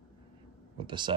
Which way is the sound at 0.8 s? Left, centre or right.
Centre.